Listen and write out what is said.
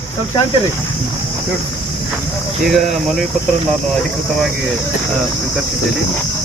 ಸ್ವಲ್ಪ ಶಾಂತಿ ರೀ. ಈಗ ಮನವಿ ಪತ್ರ ನಾನು ಅಧಿಕೃತವಾಗಿ ಸ್ವೀಕರಿಸಿದ್ದೇನೆ.